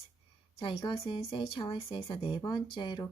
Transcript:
자, 이것은 Seychelles에서 네 번째로.